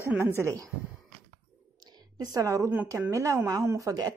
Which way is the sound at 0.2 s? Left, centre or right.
Right.